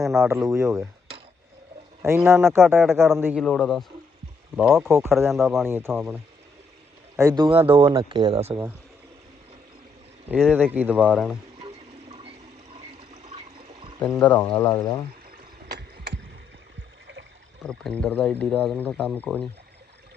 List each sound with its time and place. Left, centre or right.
0.0 s speech: centre
0.3 s a man's voice: centre
2.0 s a man's voice: centre
3.4 s a man's voice: centre
5.3 s a man's voice: centre; by 8.6 s right
10.2 s speech: centre
11.6 s a sound: centre
13.2 s toilet flush: right
14.0 s speech: centre
17.7 s speech: centre